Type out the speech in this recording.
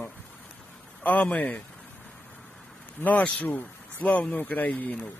А ми нашу славну Україну.